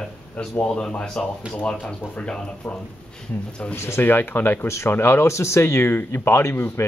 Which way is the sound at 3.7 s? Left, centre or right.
Left.